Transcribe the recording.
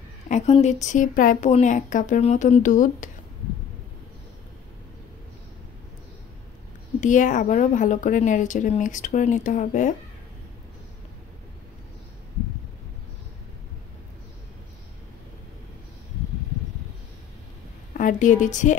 এখন দিচ্ছি প্রায় 0.75 কাপের মতন দুধ। দিয়ে আবারও ভালো করে নেড়েচেড়ে মিক্সড করে নিতে হবে। আর দিয়ে দিচ্ছি